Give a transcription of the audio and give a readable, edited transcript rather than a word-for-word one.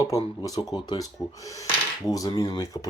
Клапан високого тиску був замінений.